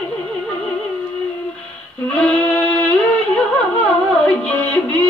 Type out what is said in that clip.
Rüya gibi.